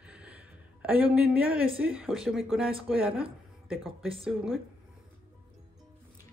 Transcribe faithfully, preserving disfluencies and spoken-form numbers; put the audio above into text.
Аюнгинниариси уллумиккунаасқуяна такоққиссуугут.